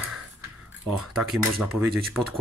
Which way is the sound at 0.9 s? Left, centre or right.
Centre.